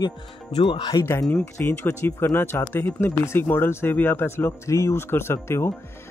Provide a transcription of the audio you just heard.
है। जो high dynamic range को अचीव करना चाहते हैं, इतने बेसिक मॉडल से भी आप S-Log3 use कर सकते हो।